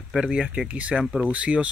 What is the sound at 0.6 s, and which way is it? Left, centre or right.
Speech, right.